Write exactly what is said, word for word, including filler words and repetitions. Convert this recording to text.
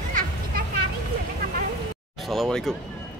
Nah, kita cari mana kapal. Assalamualaikum.